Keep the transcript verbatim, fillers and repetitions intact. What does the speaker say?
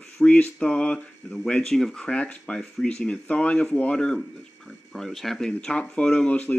Freeze-thaw, the wedging of cracks by freezing and thawing of water. That's probably what's happening in the top photo mostly.